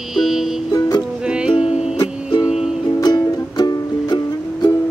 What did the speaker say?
Grave.